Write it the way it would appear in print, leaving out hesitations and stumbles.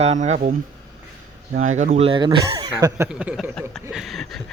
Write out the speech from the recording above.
การนะครับผม ยังไงก็ดูแลกันด้วย ครับ